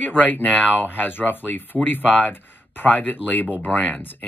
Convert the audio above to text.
Right now has roughly 45 private label brands.